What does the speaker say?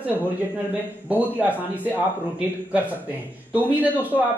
से हॉरिजॉन्टल में बहुत ही आसानी से आप रोटेट कर सकते हैं। तो उम्मीद है दोस्तों।